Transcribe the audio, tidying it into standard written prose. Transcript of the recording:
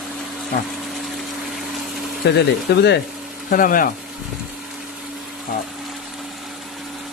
啊，在这里，对不对？看到没有？好。